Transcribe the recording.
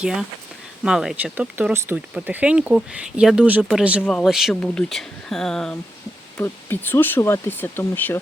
Є малеча, тобто ростуть потихеньку. Я дуже переживала, що будуть підсушуватися, тому що